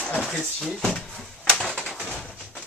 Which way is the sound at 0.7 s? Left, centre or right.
Centre.